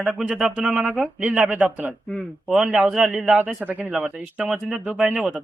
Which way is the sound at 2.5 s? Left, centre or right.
Centre.